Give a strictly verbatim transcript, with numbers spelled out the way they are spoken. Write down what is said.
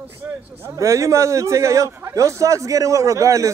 Bro, you might as well take out your, your socks getting wet regardless.